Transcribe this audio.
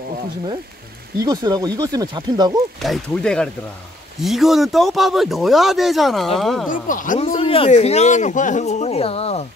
조심해. 이거 쓰라고? 이거 쓰면 잡힌다고? 야, 이 돌대가리들아. 이거는 떡밥을 넣어야 되잖아. 떡밥 안 뭔 소리야? 그냥 하는 거야, 뭔 소리야.